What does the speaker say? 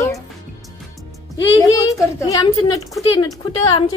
हे हे आमचे नटखुटे नटखुट आमचे.